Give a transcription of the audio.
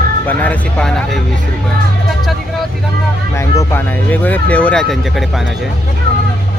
बनारसी पान आहे 20 रुपये. मँगो पान आहे. वेगवेगळे फ्लेवर आहे त्यांच्याकडे पानाचे.